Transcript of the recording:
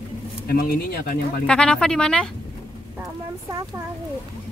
Emang ininya kan yang paling. Kakak Nafa di mana? Taman Safari.